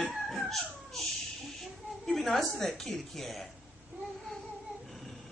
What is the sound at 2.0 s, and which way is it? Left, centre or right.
Speech, centre.